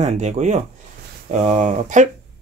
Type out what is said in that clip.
안 되고요.